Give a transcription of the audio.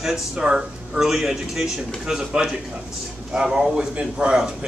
Head Start early education because of budget cuts. I've always been proud to